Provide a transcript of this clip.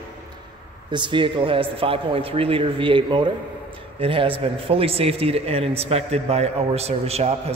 This vehicle has the 5.3 liter V8 motor. It has been fully safetied and inspected by our service shop.